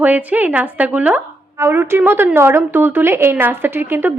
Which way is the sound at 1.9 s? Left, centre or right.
Right.